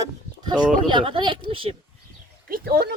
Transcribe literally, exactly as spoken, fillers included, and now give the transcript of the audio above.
Taş oraya kadar ekmişim. Bir onu.